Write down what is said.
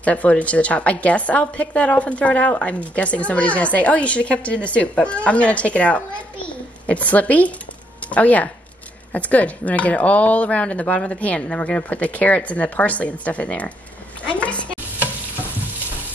That floated to the top. I guess I'll pick that off and throw it out. I'm guessing somebody's gonna say, oh, you should have kept it in the soup, but I'm gonna take it out. Slippy. It's slippy? Oh yeah, that's good. I'm gonna get it all around in the bottom of the pan, and then we're gonna put the carrots and the parsley and stuff in there. I'm just